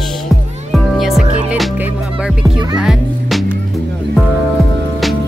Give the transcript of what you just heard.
Nya sa kilid kay mga barbecuehan.